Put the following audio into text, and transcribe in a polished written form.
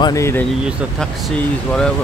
Money, then you use the taxis, whatever.